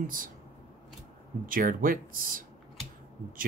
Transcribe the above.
Jared Witts,